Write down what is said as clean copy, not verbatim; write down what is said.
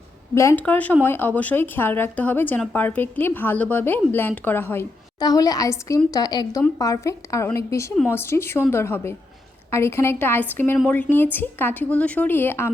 Blend করার সময় অবশ্যই খেয়াল রাখতে হবে যেন পারফেক্টলি ভালোভাবে ব্লেন্ড করা হয়, তাহলে আইসক্রিমটা একদম পারফেক্ট আর অনেক বেশি মসৃণ সুন্দর হবে। আর এখানে একটা আইসক্রিমের মোল্ড নিয়েছি, কাঠিগুলো সরিয়ে আমি।